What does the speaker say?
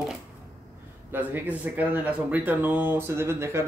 Las dejé que se secaran en la sombrita, no se deben dejar.